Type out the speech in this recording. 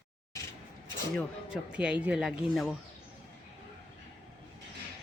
જો ચોકથી આવી ગયો લાગી નવો.